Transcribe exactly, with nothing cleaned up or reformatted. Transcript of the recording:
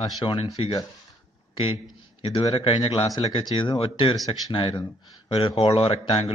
As shown in figure. Okay, ഇതുവരെ കഴിഞ്ഞ ക്ലാസ്സിലൊക്കെ ചെയ്ത് ഒറ്റ ഒരു സെക്ഷൻ ആയിരുന്നു, ഒരു ഹോളോ റെക്ടാങ്കുലർ.